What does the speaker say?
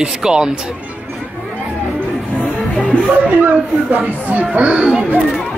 Kant. Venez un peu par ici.